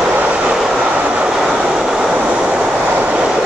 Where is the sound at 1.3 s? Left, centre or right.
Centre.